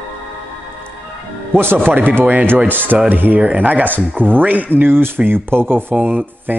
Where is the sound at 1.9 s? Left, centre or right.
Right.